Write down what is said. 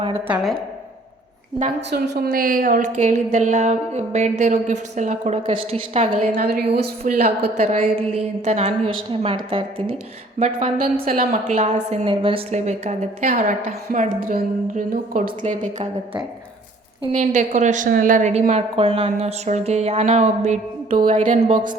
ಮಾಡ್ತಾಳೆ. ನಂಗೆ ಸುಮ್ಮ ಸುಮ್ಮನೆ ಅವಳು ಕೇಳಿದ್ದೆಲ್ಲ ಬೇಡದೇ ಇರೋ ಗಿಫ್ಟ್ಸ್ ಎಲ್ಲ ಕೊಡೋಕೆ ಅಷ್ಟು ಇಷ್ಟ ಆಗಲ್ಲ. ಏನಾದರೂ ಯೂಸ್ಫುಲ್ ಆಗೋ ಥರ ಇರಲಿ ಅಂತ ನಾನು ಯೋಚನೆ ಮಾಡ್ತಾಯಿರ್ತೀನಿ. ಬಟ್ ಒಂದೊಂದು ಸಲ ಮಕ್ಕಳ ಆಸೆ ನೆರವೇರಿಸಲೇಬೇಕಾಗತ್ತೆ. ಅವ್ರು ಹಠ ಮಾಡಿದ್ರು ಅಂದ್ರೂ ಕೊಡಿಸ್ಲೇಬೇಕಾಗತ್ತೆ. ಇನ್ನೇನು ಡೆಕೋರೇಷನ್ ಎಲ್ಲ ರೆಡಿ ಮಾಡ್ಕೊಳ್ಳೋಣ ಅನ್ನೋಷ್ಟರೊಳಗೆ ಯಾನ ಬಿಟ್ಟು ಐರನ್ ಬಾಕ್ಸ್.